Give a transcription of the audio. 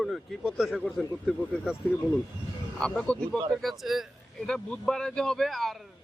কি প্রত্যাশা করছেন কর্তৃপক্ষের কাছ থেকে বলুন। আমরা কর্তৃপক্ষের কাছে এটা বুথ বাড়াইতে হবে আর।